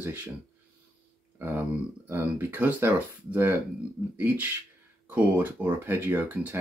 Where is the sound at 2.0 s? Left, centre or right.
Right.